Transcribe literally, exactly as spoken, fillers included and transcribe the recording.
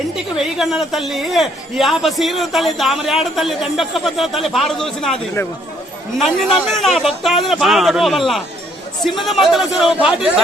ఇంటికి వెయ్యి గన్నల తల్లి, యాప సీరల తల్లి, దామరేడ తల్లి, దండొక్క పద్దుల తల్లి పారదోసినాది. నన్ను నమ్మిన నా భక్తాదుల పారపోవల్ల చిన్నది మధ్యలో సెలవు పాటించి.